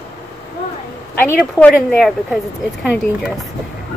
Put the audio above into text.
Why? I need to pour it in there because it's kind of dangerous.